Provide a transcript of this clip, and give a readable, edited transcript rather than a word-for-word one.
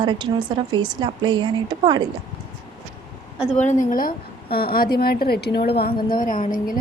Retinol serum ഫേസിൽ apply ചെയ്യാനായിട്ട് പാടില്ല. അതുപോലെ നിങ്ങൾ ആദ്യമായിട്ട് റെറ്റിനോൾ വാങ്ങുന്നവരാണെങ്കിൽ.